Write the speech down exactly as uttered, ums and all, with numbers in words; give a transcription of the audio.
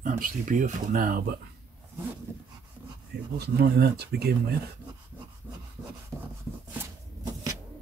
Absolutely beautiful now, but it wasn't like that to begin with.